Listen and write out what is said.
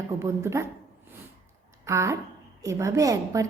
বন্ধুরা। আর এভাবে একবার।